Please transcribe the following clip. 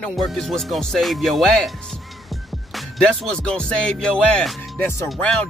Work is what's gonna save your ass. That's what's gonna save your ass. That surrounding.